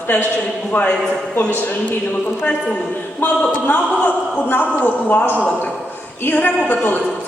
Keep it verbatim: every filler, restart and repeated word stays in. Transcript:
Те, що відбувається поміж релігійними конфесіями, мав би однаково, однаково уважувати і греко-католицьку.